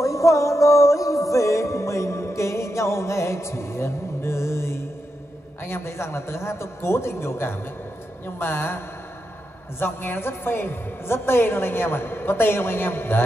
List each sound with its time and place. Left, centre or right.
0.0 s music: left
5.6 s a woman's voice: left